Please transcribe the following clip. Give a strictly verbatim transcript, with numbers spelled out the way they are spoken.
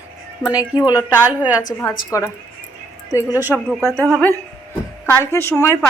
মানে কি বলো টাল হয়ে আছে ভাঁজ করা, তো এগুলো সব ঢোকাতে হবে। কালকে সময়।